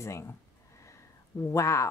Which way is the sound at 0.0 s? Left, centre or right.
Left.